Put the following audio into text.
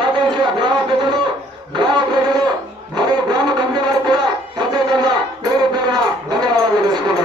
సహకరించిన గ్రామ పెద్దలు, గ్రామ ప్రజలు మరియు గ్రామ కమిటీ వారికి కూడా ప్రత్యేకంగా పేరు పేరున ధన్యవాదాలు తెలుసుకున్నాను.